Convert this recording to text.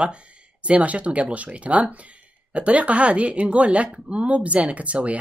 زي ما شفتم قبل شوي، تمام. الطريقة هذه نقول لك مو بزين انك تسويها.